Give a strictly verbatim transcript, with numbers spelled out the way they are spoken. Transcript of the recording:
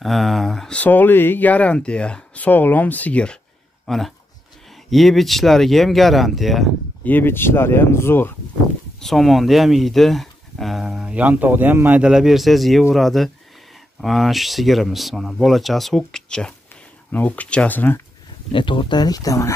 Sog'ligi garantiya, sog'lom sigir. Mana yeb ichishlariga ham garantiya, yeb ichishlari ham zo'r. Somonni ham yeydi, yantoqni ham maydalab bersangiz yeyaveradi. Mana shu sigirimiz, mana bolachasi ho'kkicha. Mana ho'kkichasini ne tortaylik-da mana.